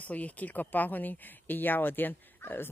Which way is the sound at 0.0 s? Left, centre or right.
Left.